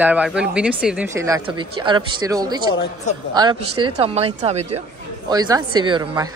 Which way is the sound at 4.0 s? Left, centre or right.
Centre.